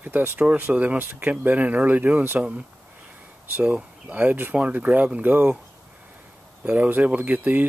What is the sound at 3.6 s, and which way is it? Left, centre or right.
Speech, right.